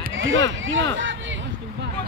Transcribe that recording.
Encima, encima.